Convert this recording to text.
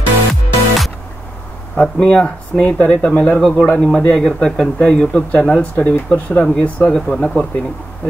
ಆತ್ಮೀಯ ಸ್ನೇಹಿತರೆ, ತಮ್ಮೆಲ್ಲರಿಗೂ ಕೂಡ ನಿಮ್ಮದೇ ಆಗಿರ್ತಕ್ಕಂಥ YouTube channel study with ಪರಶುರಾಮ್ಗೆ ಸ್ವಾಗತವನ್ನು ಕೋರ್ತೀನಿ.